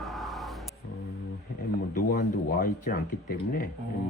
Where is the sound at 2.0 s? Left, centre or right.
Left.